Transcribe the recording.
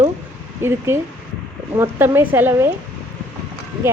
இதுக்கு மொத்தமே செலவே.